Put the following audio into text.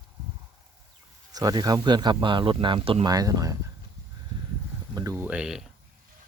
สวัสดีครับเพื่อนครับมารดน้ำต้นไม้ซะหน่อย มาดูไอ้